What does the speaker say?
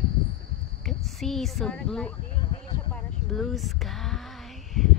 You can see so blue, blue sky.